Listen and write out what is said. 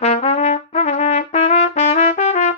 (no speech)